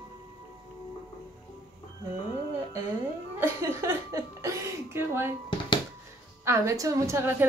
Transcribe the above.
¡Qué guay! Ah, me ha hecho mucha gracia.